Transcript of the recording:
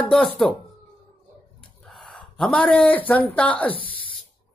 दोस्तों, हमारे संता।